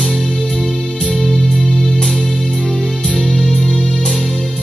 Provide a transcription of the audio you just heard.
(no speech)